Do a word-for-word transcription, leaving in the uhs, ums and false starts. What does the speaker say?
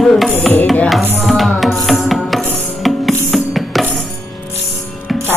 Srirama.